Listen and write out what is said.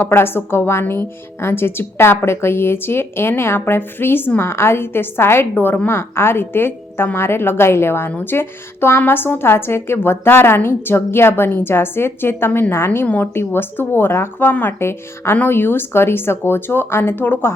કપડાં સૂકવવાની જે ચીપટા આપણે કહીએ છીએ, એને આપણે ફ્રીજમાં આ રીતે સાઈડ ડોરમાં આ રીતે તમારે લગાવી લેવાનું છે. તો આમાં શું થશે કે વધારાની જગ્યા બની જશે, જે તમે નાની મોટી વસ્તુઓ રાખવા માટે આનો યુઝ કરી શકો છો અને થોડુંક.